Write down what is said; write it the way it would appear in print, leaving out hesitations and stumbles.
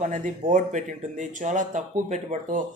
అనేది బోర్డు పెట్టి ఉంటుంది. చాలా తక్కువ పెట్టుబడితో.